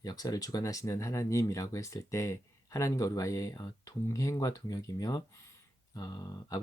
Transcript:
역사를 주관하시는 하나님이라고 했을 때 하나님과 우리와의 동행과 동역이며.